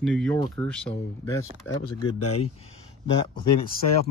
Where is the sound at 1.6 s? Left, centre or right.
Left.